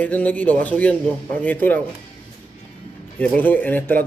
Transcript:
Metiendo aquí, lo va subiendo aquí en este lado. Y después lo sube en este lado.